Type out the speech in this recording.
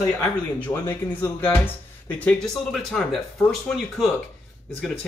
I really enjoy making these little guys. They take just a little bit of time. That first one you cook is going to take